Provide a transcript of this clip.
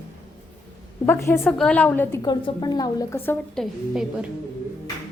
बघ, हे सगळं लावलं, तिकडचं पण लावलं. कसं वाटतंय पेपर?